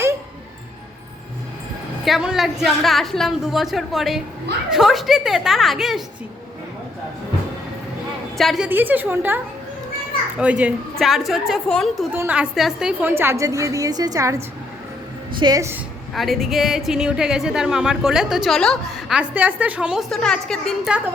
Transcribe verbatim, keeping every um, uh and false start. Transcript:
কেমন লাগছে? আমরা আসলাম দু বছর পরে ষষ্ঠীতে, তার আগে এসছি। চার্জে দিয়েছিস ফোনটা? ওই যে চার্জ হচ্ছে ফোন, তুতুন আস্তে আস্তেই ফোন চার্জে দিয়ে দিয়েছে, চার্জ শেষ। আর এদিকে চিনি উঠে গেছে তার মামার কোলে। তো চলো আস্তে আস্তে সমস্তটা আজকের দিনটা।